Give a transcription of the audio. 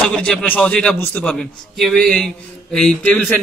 করি যে আপনারা সহজেই এটা বুঝতে পারবেন কিভাবে এই টেবিল ফ্যান।